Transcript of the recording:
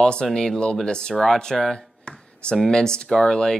Also need a little bit of sriracha, some minced garlic.